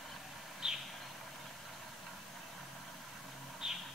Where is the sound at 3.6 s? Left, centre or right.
Centre.